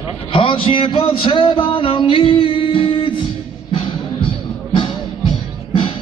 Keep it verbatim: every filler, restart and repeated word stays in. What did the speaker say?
Choć nie potrzeba nam nic.